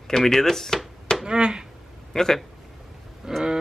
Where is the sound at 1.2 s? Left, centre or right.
Centre.